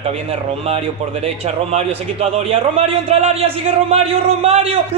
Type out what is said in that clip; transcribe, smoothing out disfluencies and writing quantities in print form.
Acá viene Romario por derecha, Romario se quitó a Doria, Romario entra al área, sigue Romario, Romario.